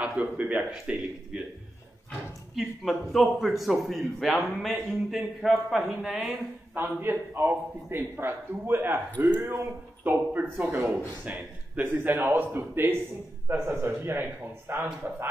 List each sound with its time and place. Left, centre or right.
0.0 s a man's voice: centre
2.5 s a man's voice: centre
7.0 s a man's voice: right